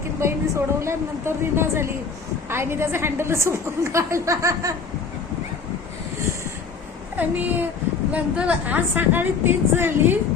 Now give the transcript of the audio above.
बाईने सोडवल्या, नंतर रीना झाली. आईने त्याचा हँडलच उकरून काढला. आणि नंतर आज सकाळी तेच झाली.